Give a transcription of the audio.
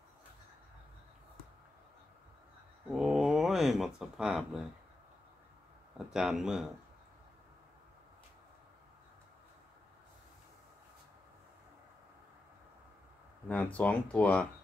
โอ้ยหมดสภาพเลย อาจารย์เมื่อ ขนาด2ตัว